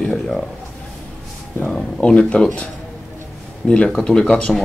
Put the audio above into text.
Ja onnittelut niille, jotka tuli katsomaan.